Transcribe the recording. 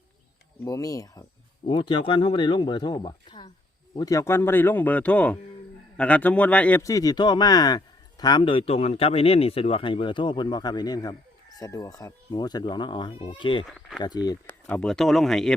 บ่มีครับ โอ้เที่ยวก่อนเขาบ่ได้ลงเบอร์โทรบ่ ค่ะ โอ้เที่ยวก่อนบ่ได้ลงเบอร์โทรนะครับสมมติว่า FC ที่โทรมาถามโดยตรงกันกับไอ้เน่นนี่สะดวกให้เบอร์โทรเพิ่นบ่ครับไอ้เน่นครับ สะดวกครับ โอ้สะดวกเนาะอ๋อโอเคก็สิเอาเบอร์โทรลงให้